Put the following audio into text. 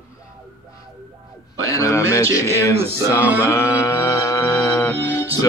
When I met you in the summer.